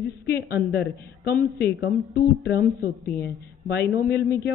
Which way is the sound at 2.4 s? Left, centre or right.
Left.